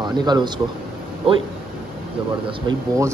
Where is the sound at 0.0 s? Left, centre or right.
Centre.